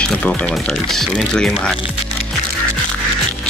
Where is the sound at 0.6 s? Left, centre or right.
Centre.